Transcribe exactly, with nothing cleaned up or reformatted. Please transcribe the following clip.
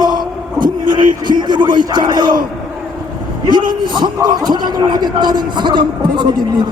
국민을 길들이고 있잖아요. 이런 선거 조작을 하겠다는 사전 포석입니다.